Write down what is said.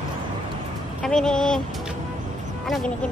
Kami ni ano, ginigin.